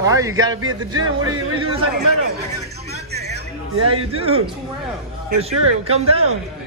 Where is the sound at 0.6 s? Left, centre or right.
Right.